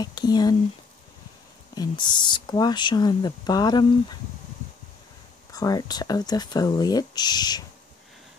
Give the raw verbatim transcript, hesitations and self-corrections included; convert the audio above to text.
Back in and squash on the bottom part of the foliage.